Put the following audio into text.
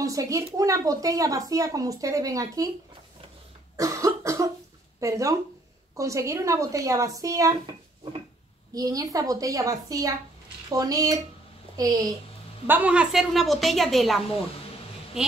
Conseguir una botella vacía, como ustedes ven aquí. Perdón. Conseguir una botella vacía y en esa botella vacía poner, vamos a hacer una botella del amor.